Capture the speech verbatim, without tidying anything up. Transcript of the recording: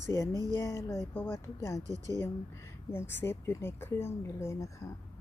เสียนี่แย่เลย เพราะว่าทุกอย่างเจเจยังยัง save อยู่ในเครื่องอยู่เลยนะคะ